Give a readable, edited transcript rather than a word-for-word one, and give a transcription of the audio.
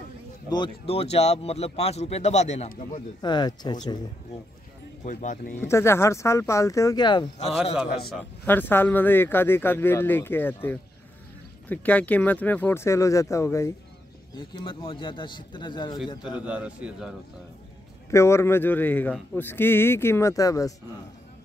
दो दो चार मतलब 5 रुपए दबा देना। अच्छा। वो कोई बात नहीं है। तो चाचा, हर साल पालते हो क्या आप? हाँ, हर साल, हर साल। हर साल मतलब एक आध एक आध बेल लेके आते हो। तो क्या कीमत में फोर सेल हो जाता होगा ये? ये कीमत में हो जाता है 70,000 हो जाता। 70,000, 80,000 होता है। प्योर में जो रहेगा उसकी ही कीमत है बस।